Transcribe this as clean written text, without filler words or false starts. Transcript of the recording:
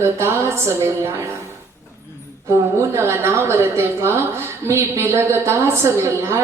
बिलगताच वेल्हाळा, होऊन अनावर तेव्हा मी बिलगताच वेल्हाळा.